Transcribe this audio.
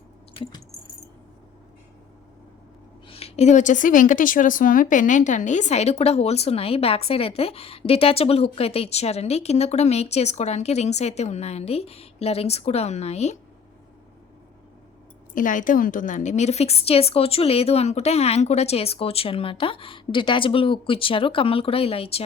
ఇది వచ్చేసి వెంకటేశ్వర స్వామి పెండెంట్ అండి. సైడ్ కూడా హోల్స్ ఉన్నాయి. బ్యాక్ సైడ్ అయితే డిటాచబుల్ హుక్ అయితే ఇచ్చారండి. కింద కూడా మేక్ చేసుకోవడానికి రింగ్స్ అయితే ఉన్నాయండి. ఇలా రింగ్స్ కూడా ఉన్నాయి. ఇలా అయితే ఉంటుందండి. మీరు ఫిక్స్ చేసుకోవచ్చు, లేదు అనుకుంటే హ్యాంగ్ కూడా చేసుకోవచ్చు అనమాట. డిటాచబుల్ హుక్ ఇచ్చారు. కమ్మలు కూడా ఇలా ఇచ్చారు.